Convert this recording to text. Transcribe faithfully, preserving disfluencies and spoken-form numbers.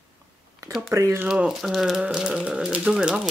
Che ho preso eh, dove lavoro.